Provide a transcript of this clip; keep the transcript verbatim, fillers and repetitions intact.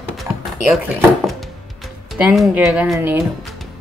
Okay. Then you're gonna need